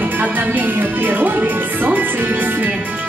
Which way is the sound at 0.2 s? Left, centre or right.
Right.